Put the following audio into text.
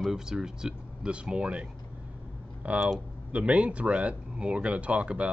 Move through this morning. The main threat, what we're going to talk about.